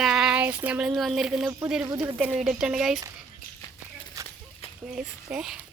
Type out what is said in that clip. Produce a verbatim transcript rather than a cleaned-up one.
Guys, നമ്മളിന്ന് വന്നിരിക്കുന്നത് പുതിയൊരു പുതിയ പുത്തൻ വീഡിയോ ഇട്ടാണ് ഗൈസ്. ഗൈസ്.